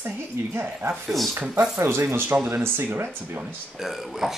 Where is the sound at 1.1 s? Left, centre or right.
Centre.